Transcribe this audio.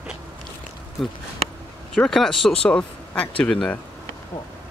Do you reckon that's sort of active in there? What?